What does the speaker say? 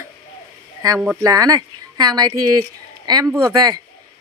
Hàng một lá này. Hàng này thì em vừa về.